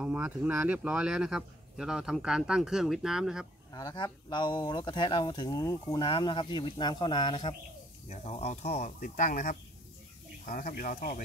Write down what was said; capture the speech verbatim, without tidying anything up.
เรามาถึงนาเรียบร้อยแล้วนะครับ เดี๋ยวเราทำการตั้งเครื่องวิทย์น้ำนะครับเอาละครับ เรารถกระแทะเรามาถึงคูน้ำนะครับ ที่วิทย์น้ำเข้านานะครับ เดี๋ยวเราเอาท่อติดตั้งนะครับ เอาละครับเดี๋ยวเราท่อไป